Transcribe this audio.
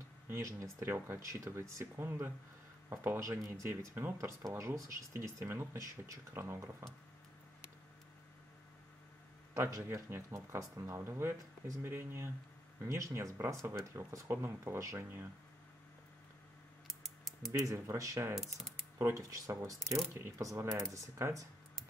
Нижняя стрелка отсчитывает секунды, а в положении 9 минут расположился 60-минутный счетчик хронографа. Также верхняя кнопка останавливает измерение, нижняя сбрасывает его к исходному положению. Безель вращается против часовой стрелки и позволяет засекать.